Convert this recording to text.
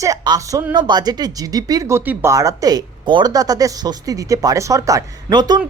আসন্ন বাজেটে জিডিপির গতি বাড়াতে করদাতাদের স্বস্তি দিতে পারে সরকার। নতুন।